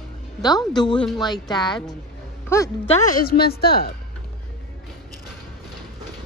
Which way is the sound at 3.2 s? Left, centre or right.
Left.